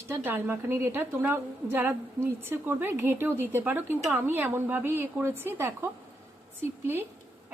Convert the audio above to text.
ডাল মাখানির এটা তোমরা যারা ইচ্ছে করবে ঘেঁটেও দিতে পারো, কিন্তু আমি এমনভাবেই এ করেছি। দেখো চিপলেই।